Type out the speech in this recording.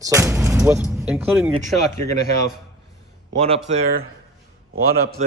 So with including your chuck, you're gonna have one up there, one up there.